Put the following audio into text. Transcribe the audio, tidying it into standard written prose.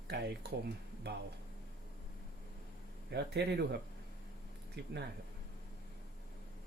ไกคมเบา เดี๋ยว test ให้ดูครับ คลิปหน้าครับ